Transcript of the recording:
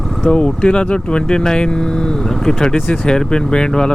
तर उटीला जो 29 की 36 हेअरपिन बेंडवाला.